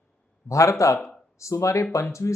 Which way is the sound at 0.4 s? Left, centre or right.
Left.